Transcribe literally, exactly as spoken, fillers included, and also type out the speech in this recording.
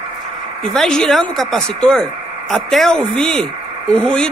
E vai girando o capacitor até ouvir o ruído.